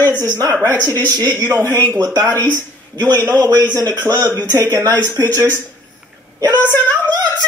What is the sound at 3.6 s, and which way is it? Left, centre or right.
Speech, left.